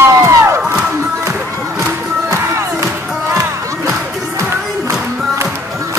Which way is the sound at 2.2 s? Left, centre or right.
Right.